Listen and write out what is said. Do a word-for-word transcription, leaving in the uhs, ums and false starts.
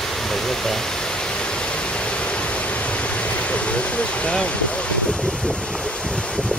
The river. The river is down.